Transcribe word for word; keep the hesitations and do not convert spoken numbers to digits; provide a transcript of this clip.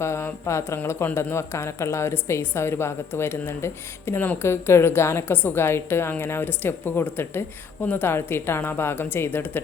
പാത്രങ്ങൾ കൊണ്ടുവന്ന് വെക്കാനൊക്കെ ഉള്ള ആ ഒരു സ്പേസ് ആ ഒരു ഭാഗത്ത് വരുന്നുണ്ട്. പിന്നെ നമുക്ക് കഴുകാനൊക്കെ സുഖമായിട്ട് അങ്ങനെ ഒരു സ്റ്റെപ്പ് കൊടുത്തിട്ട് ഒന്ന് താഴ്ത്തിയിട്ടാണ് ആ ഭാഗം ചെയ്തെടുത്തിട്ടുള്ളത്.